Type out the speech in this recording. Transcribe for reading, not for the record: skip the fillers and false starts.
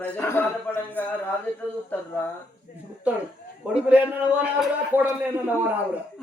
ప్రజలు బాధపడంగా రాజు ఎట్లా చూస్తాడు రా? చూస్తాడు. కొడుకు లేనవనావురా, కోడలు లేనవనావురా.